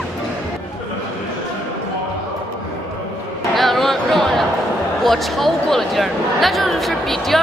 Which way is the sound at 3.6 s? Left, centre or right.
Centre.